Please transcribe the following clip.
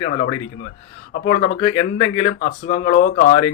ആണല്ലോ അവിടെ ഇരിക്കുന്നത്. അപ്പോൾ നമുക്ക് എന്തെങ്കിലും അസുഖങ്ങളോ കാര്യങ്ങളോ.